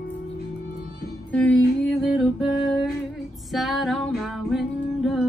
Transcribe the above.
Three little birds sat on my window.